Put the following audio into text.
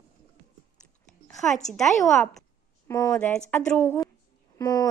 Хаті, дай лапу. Молодець. А другу? Молодець.